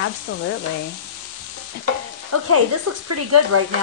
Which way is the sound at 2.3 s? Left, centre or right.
Right.